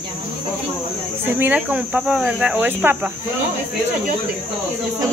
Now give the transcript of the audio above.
Se mira como papa, ¿verdad? ¿O es papa? No, es chayote.